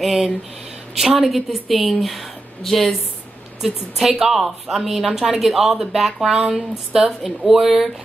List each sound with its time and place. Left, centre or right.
0.0 s a woman's voice: centre
3.6 s a woman's voice: centre
6.2 s a woman's voice: centre